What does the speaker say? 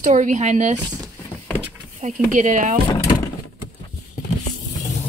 Story behind this, if I can get it out.